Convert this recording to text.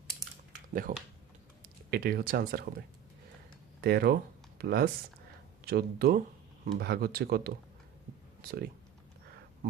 দেখো, এটাই হচ্ছে আনসার হবে। 13 প্লাস 14 ভাগ হচ্ছে কত, সরি।